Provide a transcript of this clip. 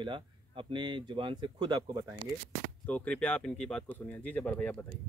मिला, अपने ज़ुबान से खुद आपको बताएंगे, तो कृपया आप इनकी बात को सुनिए। जी जब्बार भैया बताइए।